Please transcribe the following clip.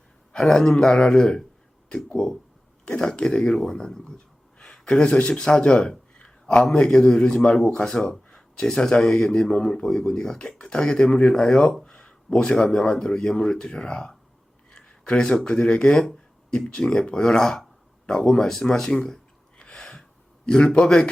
하나님 나라를 듣고 깨닫게 되기를 원하는 거죠. 그래서 14절 아무에게도 이르지 말고 가서 제사장에게 네 몸을 보이고 네가 깨끗하게 됨을 인하여 모세가 명한 대로 예물을 드려라. 그래서 그들에게 입증해 보여라 라고 말씀하신 거예요. 율법의